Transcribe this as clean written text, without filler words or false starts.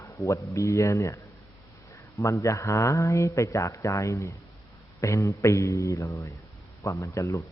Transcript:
ขวดเบียร์เนี่ย มันจะหายไปจากใจเนี่ย เป็นปีเลย กว่ามันจะหลุด